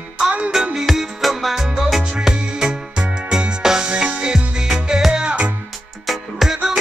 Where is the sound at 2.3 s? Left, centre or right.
Centre.